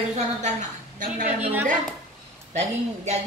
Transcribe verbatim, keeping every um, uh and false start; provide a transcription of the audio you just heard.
Sono ntar, ntar Ini daging udah. Daging daging.